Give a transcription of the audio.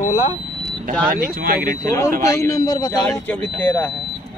16 40 नीचवा गिरन ठेला। और कोई नंबर बताओ। 40 24 13 है।